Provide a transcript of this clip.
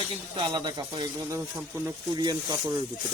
কিন্তু একটু আলাদা কাপড়, এগুলো সম্পূর্ণ কোরিয়ান কাপড়ের ভিতরে।